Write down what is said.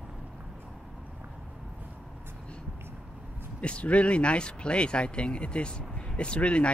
It's really nice place, I think. It's really nice.